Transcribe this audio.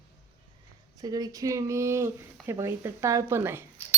सगळी खेळणी. हे बघा, इथं टाळ पण आहे.